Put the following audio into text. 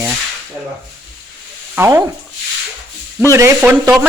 แม่นบ่ เอ้า มื้อใดฝนตกม